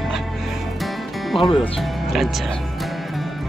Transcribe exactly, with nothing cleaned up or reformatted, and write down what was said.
ভালোই আছে। আচ্ছা।